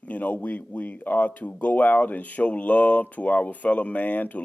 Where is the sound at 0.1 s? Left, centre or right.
Left.